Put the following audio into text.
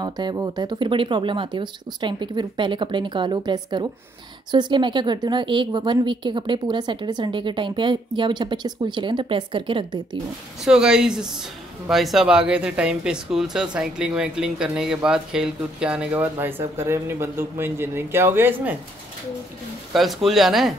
होता है वो होता है, तो फिर बड़ी प्रॉब्लम आती है उस टाइम पे कि फिर पहले कपड़े निकालो, प्रेस करो। सो इसलिए मैं क्या करती हूँ ना, एक 1 वीक के कपड़े पूरा सैटरडे संडे के टाइम पे या जब बच्चे स्कूल चले गए तो प्रेस करके रख देती हूँ। सो गाइस भाई साहब आ गए थे टाइम पे स्कूल से, साइकिलिंग वाइकलिंग करने के बाद, खेल कूद के आने के बाद भाई साहब कर रहे हैं अपनी बंदूक में इंजीनियरिंग। क्या हो गया इसमें? कल स्कूल जाना है?